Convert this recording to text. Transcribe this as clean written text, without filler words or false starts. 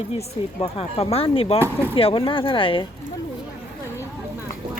120บ่ค่ะ ประมาณนี้บ่ทุกเที่ยวเพิ่นมาเท่าไหร่ บ่รู้ว่าเคยมีมากกว่า